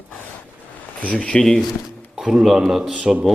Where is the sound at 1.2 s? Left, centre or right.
Centre.